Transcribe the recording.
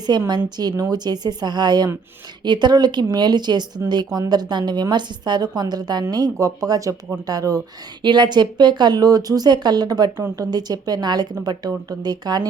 చేసే మంచి, నువ్వు చేసే సహాయం ఇతరులకి మేలు చేస్తుంది. కొందరు దాన్ని విమర్శిస్తారు, కొందరు దాన్ని గొప్పగా చెప్పుకుంటారు. ఇలా చెప్పే కళ్ళు చూసే కళ్ళను బట్టి ఉంటుంది, చెప్పే నాలుకను బట్టి ఉంటుంది. కానీ.